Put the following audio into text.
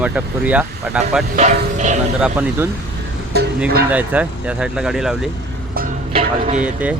वाटप करूया पटापट, त्यानंतर आपण इथून निघून जायचं आहे. त्या साईडला गाडी लावली, पालखी येते.